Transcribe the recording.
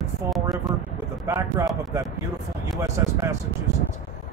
Fall River with the backdrop of that beautiful USS Massachusetts.